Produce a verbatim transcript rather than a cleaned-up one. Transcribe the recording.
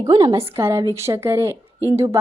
ನಮಸ್ಕಾರ ವೀಕ್ಷಕರೇ, ಇಂದು.